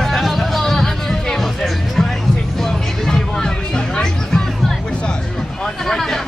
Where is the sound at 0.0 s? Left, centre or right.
Centre.